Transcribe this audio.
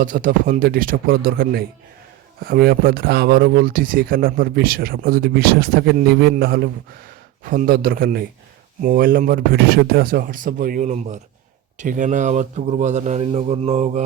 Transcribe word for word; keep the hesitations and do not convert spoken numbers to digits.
অযথা ফোন দিয়ে ডিস্টার্ব করার দরকার নেই। আমি আপনাদের আবারও বলতেছি, এখানে আপনার বিশ্বাস, আপনার যদি বিশ্বাস থাকে নেবেন, না হলে ফোন দেওয়ার দরকার নেই। মোবাইল নাম্বার ভিডিওতে আছে, হোয়াটসঅ্যাপ বা you number. ঠিকানা আবাদপুকুর বাজার, রানীনগর, নওগাঁ।